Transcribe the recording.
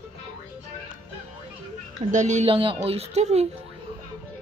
Madali lang yung oyster eh.